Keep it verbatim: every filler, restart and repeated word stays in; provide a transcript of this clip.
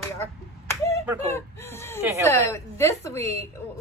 We are. We're cool. Can't help it. So this week,